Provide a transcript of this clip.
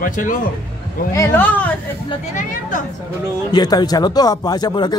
Apache el ojo. El ojo, ¿lo tiene abierto? Y esta bicha los dos apacha, porque